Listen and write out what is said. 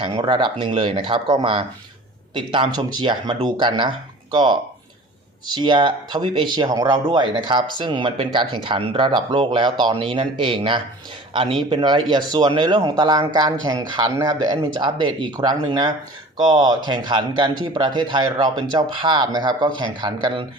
ข็งระดับหนึ่งเลยนะครับ ก็มา ติดตามชมเชียร์มาดูกันนะ ก็ เชียร์ทวีปเอเชียของเราด้วยนะครับ ซึ่งมันเป็นการแข่งขันระดับโลกแล้วตอนนี้นั่นเองนะ อันนี้เป็นรายละเอียดส่วนในเรื่องของตารางการแข่งขันนะครับ เดี๋ยวแอดมินจะอัปเดตอีกครั้งหนึ่งนะ ก็แข่งขันกันที่ประเทศไทยเราเป็นเจ้าภาพนะครับ ก็แข่งขันกัน